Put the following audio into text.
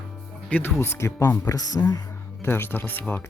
Підгузки памперси теж зараз в акції.